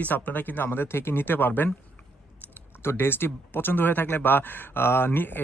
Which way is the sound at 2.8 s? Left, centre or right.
Left.